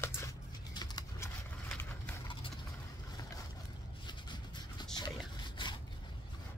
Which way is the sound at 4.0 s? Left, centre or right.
Centre.